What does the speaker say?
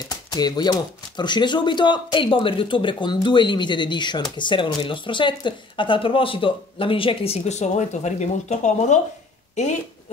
che vogliamo far uscire subito, e il bomber di ottobre con due limited edition che servono per il nostro set. A tal proposito, la mini checklist in questo momento farebbe molto comodo e.